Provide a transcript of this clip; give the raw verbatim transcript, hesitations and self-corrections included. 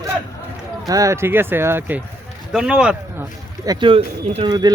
হ্যাঁ, ঠিক আছে, ওকে। ধন্যবাদ। একটু ইন্টারভিউ দিলে।